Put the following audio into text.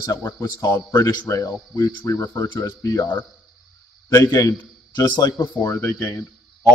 Network was called British Rail, which we refer to as BR. They gained, just like before, they gained